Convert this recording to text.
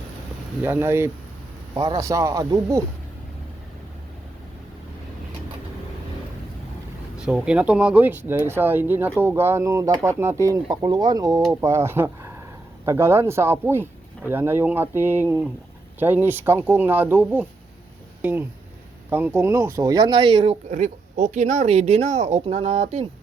Yan ay para sa adobo. So okay na to mga gawiks, dahil sa hindi na to gaano dapat natin pakuluan o tagalan sa apoy. Ayan na yung ating Chinese kangkong na adobo. Kangkong, no. So yan ay okay na, ready na, off na natin.